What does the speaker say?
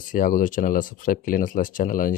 या अगोदर चॅनलला सबस्क्राईब केले नसल्यास चॅनलला.